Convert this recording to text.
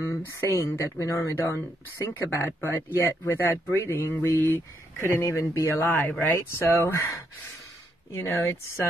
thing that we normally don't think about, but yet without breathing, we couldn't even be alive, right? So, you know, it's